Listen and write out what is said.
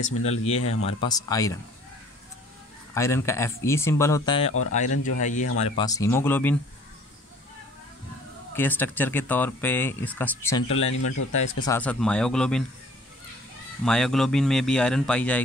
Mineral ये है हमारे पास आयरन। आयरन का Fe symbol होता है और आयरन जो है ये हमारे पास हीमोग्लोबिन के स्ट्रक्चर के तौर पे इसका सेंट्रल एलिमेंट होता है। इसके साथ साथ मायोग्लोबिन में भी आयरन पाई जाएगी।